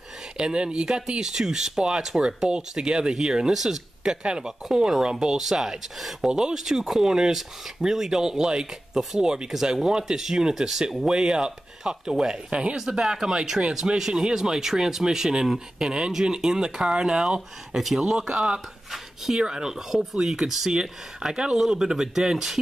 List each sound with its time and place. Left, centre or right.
0.4 s speech: right
12.4 s speech: right
12.7 s speech: centre
13.7 s speech: centre
17.7 s speech: centre
18.0 s speech: centre
18.9 s speech: centre